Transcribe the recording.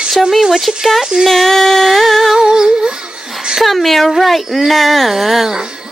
Show me what you got now. Come here right now.